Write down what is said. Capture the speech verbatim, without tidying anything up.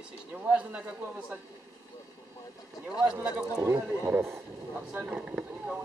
Неважно, на какой высоте. Неважно, на каком удалении. Абсолютно. Это никого.